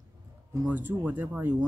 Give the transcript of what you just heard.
You must do whatever you want.